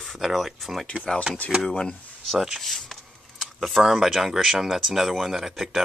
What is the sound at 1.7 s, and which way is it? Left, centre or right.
Speech, left.